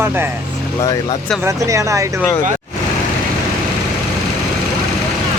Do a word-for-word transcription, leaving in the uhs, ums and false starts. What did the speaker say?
மாட்டேன். லட்சம் பிரச்சனையான ஆயிட்டு போகுது.